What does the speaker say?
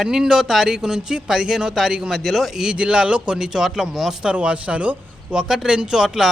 12వ తారీఖు నుంచి 15వ తారీఖు మధ్యలో ఈ జిల్లాల్లో కొన్ని చోట్ల మోస్తరు వర్షాలు, 1-2 చోట్ల.